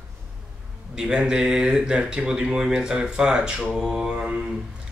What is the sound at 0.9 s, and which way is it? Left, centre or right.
Mantra, centre.